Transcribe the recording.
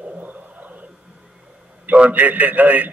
Entonces esa